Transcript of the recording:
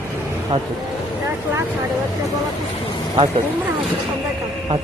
আচ্ছা। 1,60,000 টাকা গলা করছি। আচ্ছা। তোমরা হাসপাতাল দেখাম। আচ্ছা।